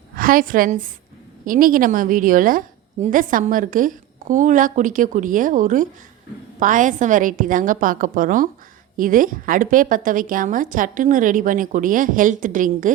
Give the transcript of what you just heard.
Hi friends, இன்றைக்கி நம்ம வீடியோவில் இந்த சம்மருக்கு கூலாக குடிக்கக்கூடிய ஒரு பாயாசம் வெரைட்டி தாங்க பார்க்க போகிறோம். இது அடுப்பே பற்ற வைக்காமல் சட்டுன்னு ரெடி பண்ணக்கூடிய ஹெல்த் ட்ரிங்க்கு.